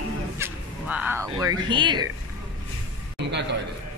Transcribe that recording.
Wow, we're here.